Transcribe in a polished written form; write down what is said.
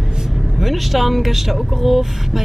Hunn ech dann gëschter ugeruff bei.